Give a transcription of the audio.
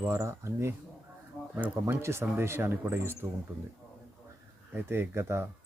ద్వారా అన్నీ ఒక మంచి సందేశాన్ని కూడా ఇస్తూ ఉంటుంది. అయితే గత